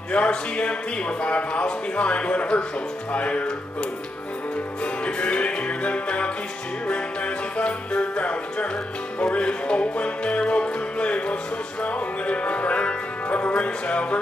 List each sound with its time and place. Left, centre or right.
0.1 s a man's voice: left
5.0 s music: left